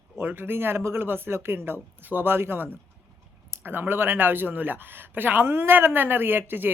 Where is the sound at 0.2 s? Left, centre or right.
Right.